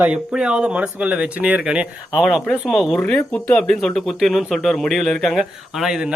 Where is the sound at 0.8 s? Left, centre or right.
Right.